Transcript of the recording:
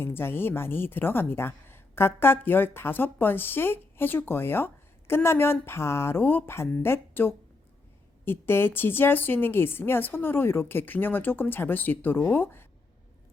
굉장히 많이 들어갑니다. 각각 15번씩 해줄 거예요. 끝나면 바로 반대쪽. 이때 지지할 수 있는 게 있으면 손으로 이렇게 균형을 조금 잡을 수 있도록.